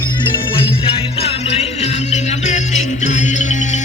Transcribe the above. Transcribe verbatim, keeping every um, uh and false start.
ม่วนใจผ้าไหมงามติงเมติงไทยแล